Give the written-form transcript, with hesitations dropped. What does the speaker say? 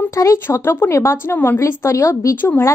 ଠାରେ ଛତ୍ରପୁର ନିର୍ବାଚନ ମଣ୍ଡଳୀ ସ୍ତରୀୟ ବିଜୁ ମହିଳା।